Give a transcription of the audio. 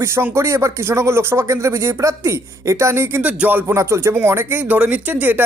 শঙ্করই এবার কৃষ্ণনগর লোকসভা কেন্দ্রে বিজেপি প্রার্থী, এটা নিয়ে কিন্তু জল্পনা চলছে এবং অনেকেই ধরে নিচ্ছেন যে এটা